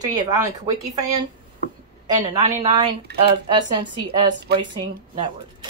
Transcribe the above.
3 of Alan Kulwicki Fan, and a 99 of SMCS Racing Network.